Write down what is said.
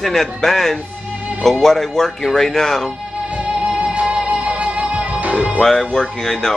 In advance of what I'm working right now. What I'm working right now.